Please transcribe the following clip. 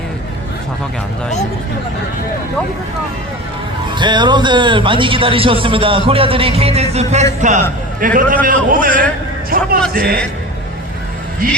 좌석에 앉아 있는 모습입니다. 네, 여러분들 많이 기다리셨습니다. 코리아드림 K댄스 페스타. 네, 그렇다면 오늘 첫 번째.